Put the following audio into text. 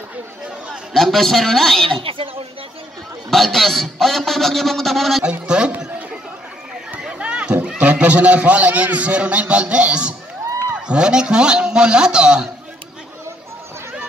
Number 09. Valdez. O, yung bubag niyo pong tabunan. Ay, third. Third personal foul against 09 Valdez. Connect 1, Mulato.